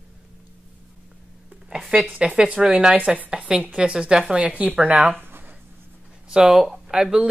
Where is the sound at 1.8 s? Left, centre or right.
Centre.